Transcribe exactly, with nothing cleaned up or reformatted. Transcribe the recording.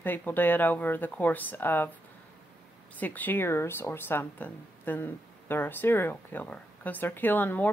people dead over the course of six years or something, then they're a serial killer, 'cause they're killing more